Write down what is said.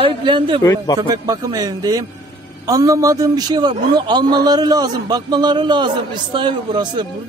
Sahiplendi bu. Köpek bakım evindeyim. Anlamadığım bir şey var. Bunu almaları lazım, bakmaları lazım. İslah evi burası. Burada.